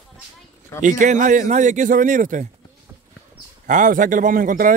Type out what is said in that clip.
¿Y qué? ¿Nadie quiso venir usted? Ah, o sea que lo vamos a encontrar.